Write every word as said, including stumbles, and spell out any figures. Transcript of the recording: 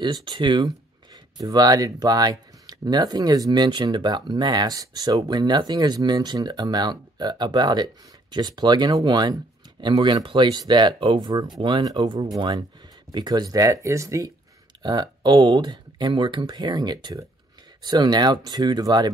Is two divided by, nothing is mentioned about mass, so when nothing is mentioned amount, uh, about it, just plug in a one, and we're gonna place that over one over one, because that is the uh, old, and we're comparing it to it. So now two divided